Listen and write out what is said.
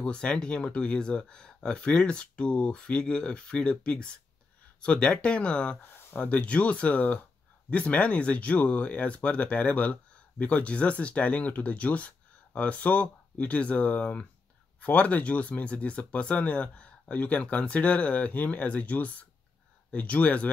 Who sent him to his fields to feed pigs. So that time the Jews, this man is a Jew as per the parable, because Jesus is telling to the Jews. So it is for the Jews, means this person, you can consider him as a Jew as well.